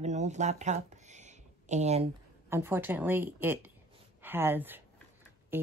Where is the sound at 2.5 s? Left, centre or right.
Centre.